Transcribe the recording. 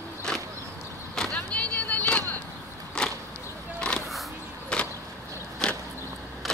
Равнение налево.